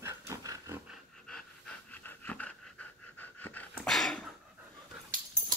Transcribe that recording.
(no speech)